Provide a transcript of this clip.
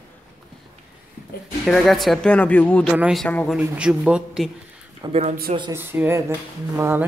E ragazzi, è appena piovuto, noi siamo con i giubbotti. Vabbè, non so se si vede male.